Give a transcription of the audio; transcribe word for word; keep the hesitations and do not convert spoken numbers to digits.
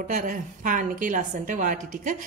අර පාන් එකේ ලස්සනට වාටි ටික.